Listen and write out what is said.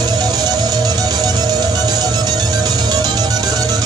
(no speech)